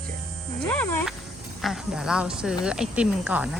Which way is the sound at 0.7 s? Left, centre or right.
Centre.